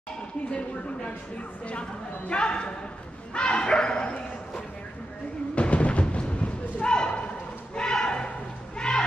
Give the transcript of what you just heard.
He's in working dog Jump. Jump. American. Go! Go! Go!